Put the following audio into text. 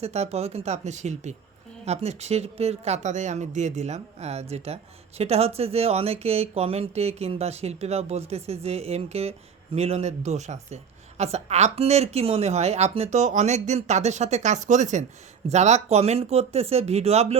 তারপরেও কিন্তু আপনি শিল্পী, আপনি শিল্পীর কাতারে আমি দিয়ে দিলাম। যেটা সেটা হচ্ছে যে অনেকেই কমেন্টে কিংবা শিল্পীরাও বলতেছে যে এমকে মিলনের দোষ আছে। আচ্ছা, আপনার কি মনে হয়? আপনি তো অনেক দিন তাদের সাথে কাজ করেছেন, যারা কমেন্ট করতেছে, ভিডিও আপলোড।